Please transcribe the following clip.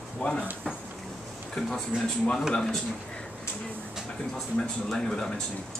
Juana. Couldn't possibly mention Juana without mentioning. I couldn't possibly mention Elena without mentioning.